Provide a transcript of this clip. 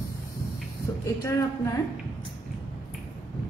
তো এটার আপনার